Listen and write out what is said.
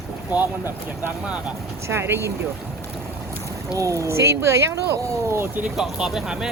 ฟองมันแบบเสียงดังมากอ่ะ ใช่ได้ยินอยู่ โอ้ ซีนเบื่อยังลูก โอ้จีนี่เกาะขอบไปหาแม่